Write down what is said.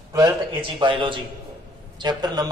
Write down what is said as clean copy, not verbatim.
12th AG Biology, chapter number.